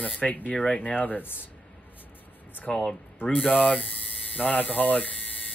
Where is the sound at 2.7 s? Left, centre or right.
Centre.